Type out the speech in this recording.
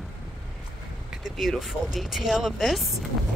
Look at the beautiful detail of this.